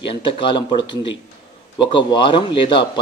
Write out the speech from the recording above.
ఎంత కాలం పడుతుంది? ఒక వారం లేదా.